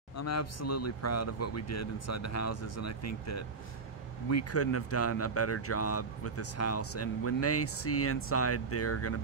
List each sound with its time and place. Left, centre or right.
0.1 s speech: left